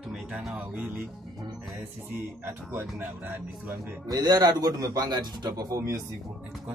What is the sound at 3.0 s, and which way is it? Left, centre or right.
Speech, right.